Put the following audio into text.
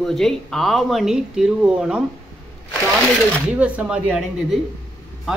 பூஜை, ஆவணி திருவோணம். சுவாமிகள் ஜீவசமாதி அடைந்தது.